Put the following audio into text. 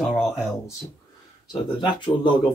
RRLs. So the natural log of